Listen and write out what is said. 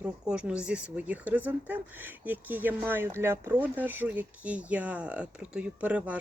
Про кожну зі своїх хризантем, які я маю для продажу, які я продаю переважно.